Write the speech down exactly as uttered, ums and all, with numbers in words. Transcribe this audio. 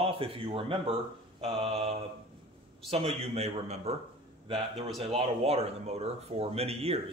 Off, if you remember, uh, some of you may remember that there was a lot of water in the motor for many years.